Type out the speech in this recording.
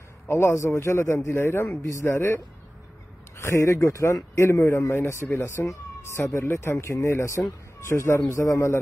Allah Azza və Cəllədən diləyirəm bizləri xeyrə götürən elm öyrənməyi nəsib eləsin, səbirli, təmkinli eləsin, sözlərimizdə və əməllərimizdə.